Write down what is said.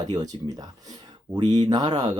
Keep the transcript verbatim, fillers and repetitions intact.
되어집니다. 우리나라가.